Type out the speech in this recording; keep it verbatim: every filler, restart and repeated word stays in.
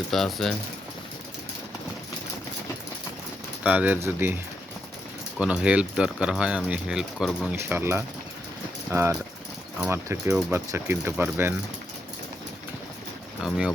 আছে, তাদের যদি কোনো হেল্প দরকার হয় আমি হেল্প করবো ইনশাল্লাহ। আর আমার থেকেও বাচ্চা কিনতে পারবেন, আমিও।